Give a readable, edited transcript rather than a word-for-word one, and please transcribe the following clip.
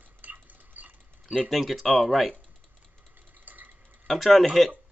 They think it's all right. I'm trying to hit.